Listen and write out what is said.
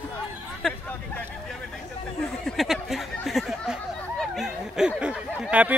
Happy.